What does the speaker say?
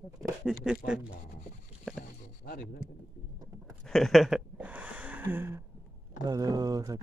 Depan dah. Aduh, lari lah kan itu. Aduh.